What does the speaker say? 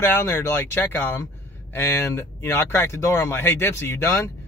Down there to like check on him, and you know, I cracked the door. I'm like, hey, Dipsy, you done?